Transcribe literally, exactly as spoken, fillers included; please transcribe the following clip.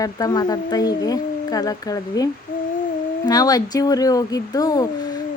ಆಡ್ತಾ ಮಾತಾಡ್ತಾ ಹೀಗೆ ಕಾಲ ಕಳೆದ್ವಿ. ನಾವು ಅಜ್ಜಿ ಊರಿಗೆ ಹೋಗಿದ್ದು.